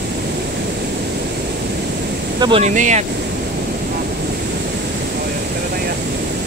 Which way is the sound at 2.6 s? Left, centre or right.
Right.